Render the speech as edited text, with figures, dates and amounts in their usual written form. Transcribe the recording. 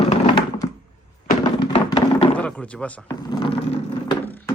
जरा खुर्ची बसा.